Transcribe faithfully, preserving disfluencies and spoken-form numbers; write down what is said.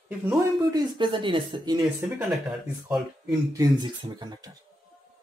If no impurity is present in a, in a semiconductor, is called intrinsic semiconductor.